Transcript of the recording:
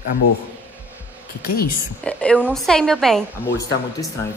Amor, o que que é isso? Eu não sei, meu bem. Amor, isso tá muito estranho.